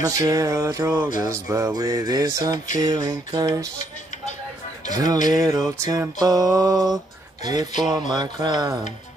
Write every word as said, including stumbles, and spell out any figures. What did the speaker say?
My share of drogas, but with this I'm feeling cursed. The little temple paid for my crime.